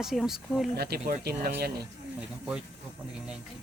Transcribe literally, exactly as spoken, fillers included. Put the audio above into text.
Kasi yung school. Dati fourteen lang yan eh. Naging four, opo, naging nineteen.